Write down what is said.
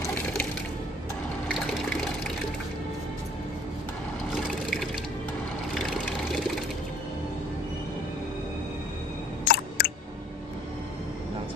That's